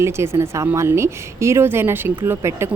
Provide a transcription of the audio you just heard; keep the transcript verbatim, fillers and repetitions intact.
చేసిన సామాన్ని ఈ రోజైనా షింకులో పెట్టకుండా.